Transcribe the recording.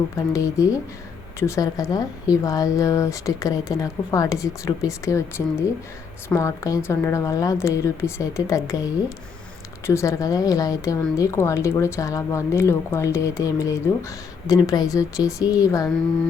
అండి ఇది. చూసారు కదా, ఈ వాల్ స్టిక్కర్ అయితే నాకు 46 రూపీస్కే వచ్చింది. స్మార్ట్ కాయిన్స్ ఉండడం వల్ల 3 రూపీస్ అయితే తగ్గాయి. చూసారు కదా, ఇలా అయితే ఉంది. క్వాలిటీ కూడా చాలా బాగుంది, లో క్వాలిటీ అయితే ఏమీ లేదు. దీని ప్రైస్ వచ్చేసి 1.